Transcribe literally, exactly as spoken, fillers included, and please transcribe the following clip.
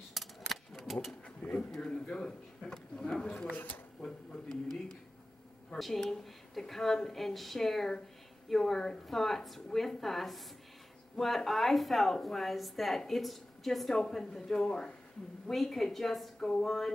Show here in the village. And that was what, what, what the unique part. Jean, to come and share your thoughts with us. What I felt was that it's just opened the door. We could just go on.